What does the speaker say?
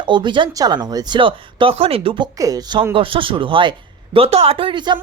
অভিযান চালানো হয়েছিল। তখনই দুপক্ষের সংঘর্ষ শুরু হয়। গত 8ই ডিসেম্বর।